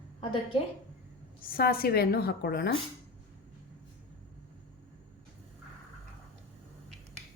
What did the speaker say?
ಅದಕ್ಕೆ ಸಾಸಿವೆಯನ್ನು ಹಾಕ್ಕೊಳ್ಳೋಣ.